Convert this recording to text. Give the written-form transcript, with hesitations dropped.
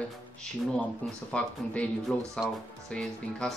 Și nu am cum să fac un daily vlog sau să ies din casă.